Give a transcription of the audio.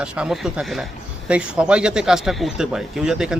সামর্থ্য থাকে না। তাই সবাই যাতে কাজটা করতে পারে, কেউ যাতে এখান।